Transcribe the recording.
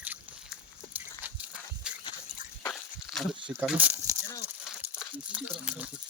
Shikari.